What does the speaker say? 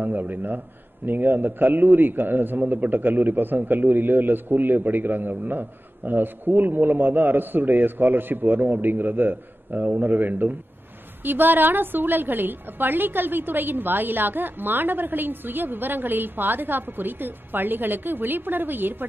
அப்படின்னா நீங்கள் அந்த கல்லூரி சம்மந்தப்பட்ட கல்லூரி பசங்க கல்லூரியிலையோ இல்லை ஸ்கூல்லையோ படிக்கிறாங்க அப்படின்னா ஸ்கூல் மூலமாக தான் அரசுடைய ஸ்காலர்ஷிப் வரும் அப்படிங்கிறத உணர வேண்டும். இவ்வாறான சூழல்களில் பள்ளிக்கல்வித்துறையின் வாயிலாக மாணவர்களின் சுய விவரங்களில் பாதுகாப்பு குறித்து பள்ளிகளுக்கு விழிப்புணர்வு ஏற்படுத்த.